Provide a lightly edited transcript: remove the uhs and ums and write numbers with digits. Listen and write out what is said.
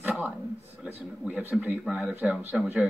Signs. Listen, we have simply run out of time. Selma Jones.